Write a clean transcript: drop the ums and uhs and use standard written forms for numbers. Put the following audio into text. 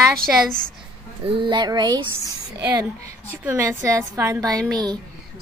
Flash says, let race, and Superman says, fine by me.